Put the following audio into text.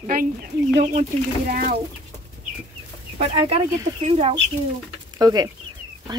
I don't want them to get out. But I gotta get the food out too. Okay.